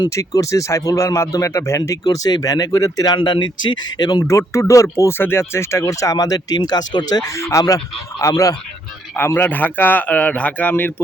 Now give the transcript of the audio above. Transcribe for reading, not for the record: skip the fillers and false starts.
ঠিক করছি, সাইফুল ভাইয়ের মাধ্যমে একটা ভ্যান ঠিক করছি। এই ভ্যানে করে ত্রাণটা নিচ্ছি এবং ডোর টু ডোর পৌঁছে দেওয়ার চেষ্টা করছে। আমাদের টিম কাজ করছে। আমরা আমরা আমরা ঢাকা মিরপুর।